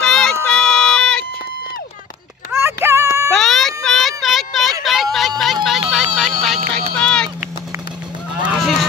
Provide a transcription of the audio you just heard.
Pack, pack. Pack, pack, pack, pack, pack, pack, pack, pack, pack, pack, pack, pack.